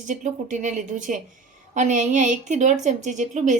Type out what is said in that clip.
જેટલું કૂટીને લીધું છે અને અહીંયા 1થી 1.5 ચમચી જેટલું.